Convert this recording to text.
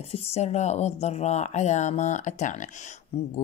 في السراء والضراء على ما أتانا.